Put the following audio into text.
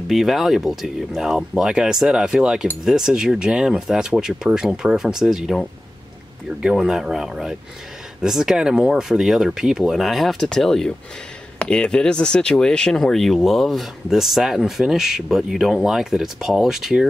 Be valuable to you. Now, like I said, I feel like if this is your jam, if that's what your personal preference is, you're going that route, right? This is kind of more for the other people, and I have to tell you, if it is a situation where you love this satin finish, but you don't like that it's polished here,